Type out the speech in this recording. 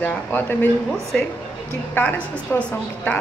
Ou até mesmo você que tá nessa situação, que tá